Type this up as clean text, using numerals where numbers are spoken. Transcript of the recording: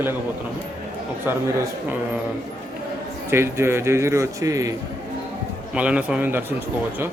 లేకపోతున్నాము. ఒకసారి మీరు జయగిరి వచ్చి మల్లన్న స్వామిని దర్శించుకోవచ్చు.